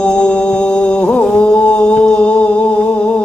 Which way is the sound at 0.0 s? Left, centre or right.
Centre.